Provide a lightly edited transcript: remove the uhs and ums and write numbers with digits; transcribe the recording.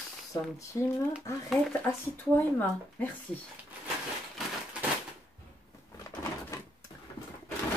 Centimes. Arrête, assis-toi Emma. Merci.